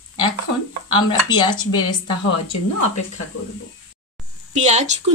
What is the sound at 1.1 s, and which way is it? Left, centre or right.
Speech, centre.